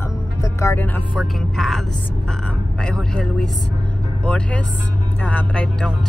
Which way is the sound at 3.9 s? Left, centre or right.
Left.